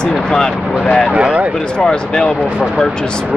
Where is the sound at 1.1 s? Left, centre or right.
Right.